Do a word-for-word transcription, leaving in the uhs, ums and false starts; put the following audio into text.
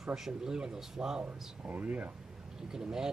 Prussian blue on those flowers. Oh, yeah. You can imagine.